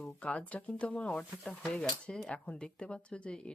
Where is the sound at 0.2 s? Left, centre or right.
Left.